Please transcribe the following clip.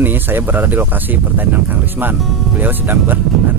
Ini saya berada di lokasi pertanian Kang Risman. Beliau sedang bertani.